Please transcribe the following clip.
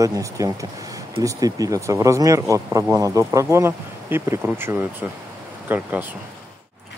Задней стенки. Листы пилятся в размер от прогона до прогона и прикручиваются к каркасу.